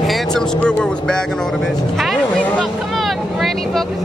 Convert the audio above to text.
Handsome Squidward was bagging all the bitches. How do we fuck? Come on, Randy, focus.